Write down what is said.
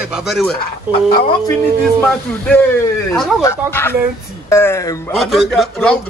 Eba very well. I wan finish this man today. I no go talk plenty. I no get problem.